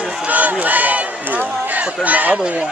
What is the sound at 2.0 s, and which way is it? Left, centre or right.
Speech, right.